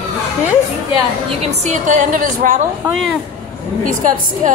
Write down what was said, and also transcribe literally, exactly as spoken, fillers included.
He is? Yeah, you can see at the end of his rattle. Oh, yeah. He's got. Uh,